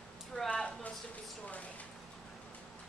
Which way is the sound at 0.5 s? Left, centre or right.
Left.